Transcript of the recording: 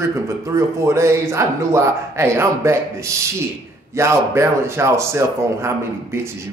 Tripping for 3 or 4 days. I knew hey, I'm back to shit. Y'all balance y'all self on how many bitches you